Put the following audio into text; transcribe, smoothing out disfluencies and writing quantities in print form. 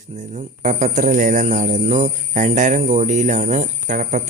നിന്നും കടപ്പത്ര ലേലം നടന്നു. 2000 കോടിയിലാണ് കടപ്പത്ര.